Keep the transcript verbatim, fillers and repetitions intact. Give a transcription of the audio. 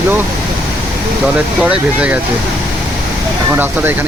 জলের তলে ভেসে গেছে। এখন রাস্তাটা এখানে।